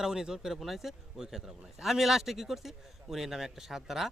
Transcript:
উনি জোর করে বানাইছে, ওই ক্ষেত্রে বানাইছে। আমি লাস্টে কি করছি, উনি নামে একটা 7 ধারা।